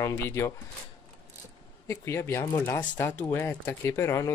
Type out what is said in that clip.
Un video. E qui abbiamo la statuetta che però non